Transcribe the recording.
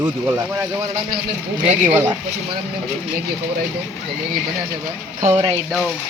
દૂધ વાલા. અમારા જવાના ટામે અંદર ભૂખ મેગી વાલા. પછી મારે અમને મેગી ખવડાવી દઉં તો મેગી બને છે ભાઈ. ખવરાઈ દઉં.